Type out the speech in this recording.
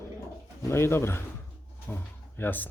No i dobra. O, jasne.